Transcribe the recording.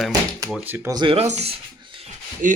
Ось ці пази раз. І